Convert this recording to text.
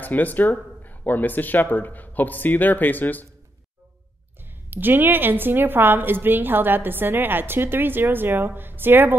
Mr. or Mrs. Shepard. Hope to see you there, Pacers. Junior and senior prom is being held at the center at 2300 Sierra.